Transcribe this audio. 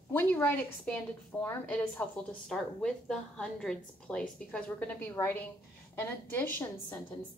When you write expanded form, it is helpful to start with the hundreds place because we're going to be writing an addition sentence.